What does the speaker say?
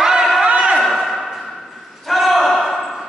Tunnel!